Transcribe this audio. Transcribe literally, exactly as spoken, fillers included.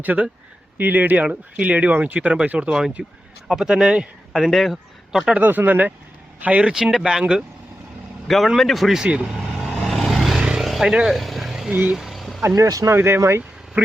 വാങ്ങിച്ചത് ഈ ലേഡിയാണ്. ഈ ലേഡി വാങ്ങിച്ചു, ഇത്രയും പൈസ കൊടുത്ത് വാങ്ങിച്ചു. അപ്പോൾ തന്നെ അതിന്റെ തൊട്ടടുത്ത ദിവസം തന്നെ ഹൈറിച്ചിന്റെ bank government freeze ചെയ്തു. അതിന്റെ ഈ അന്വേഷണ വിധേയമായി.